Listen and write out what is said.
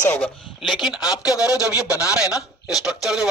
होगा। लेकिन आप क्या करो, जब ये बना रहे हैं ना स्ट्रक्चर जो।